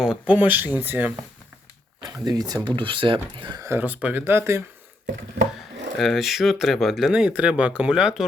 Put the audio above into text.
От, по машинці. Дивіться, буду все розповідати. Що треба? Для неї треба акумулятор.